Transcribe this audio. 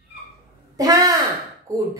ധ. കുഢ.